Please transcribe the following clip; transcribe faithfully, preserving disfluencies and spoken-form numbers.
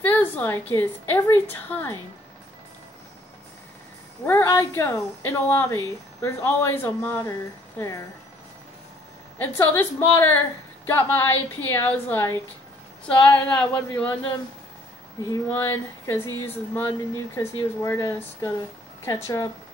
Feels like is every time where I go in a lobby, there's always a modder there. And so this modder got my I P, I was like, so I don't know, one v one him. He won because he uses mod menu because he was worried I was gonna catch up.